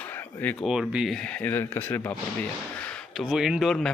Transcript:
एक और भी इधर कसरे बाबर भी है। तो वो इंडोर।